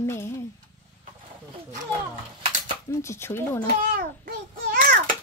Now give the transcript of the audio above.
Mẹ. Chỉ chuối luôn nè.